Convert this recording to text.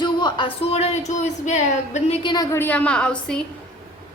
જુઓ, આ 16 અને 24 બે બંને કેના ઘડિયામાં આવશે?